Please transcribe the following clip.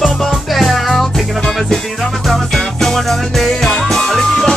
Bum bum down, taking up my cities, I'm a summer sound, someone on the.